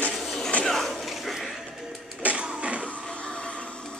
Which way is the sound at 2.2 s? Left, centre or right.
Right.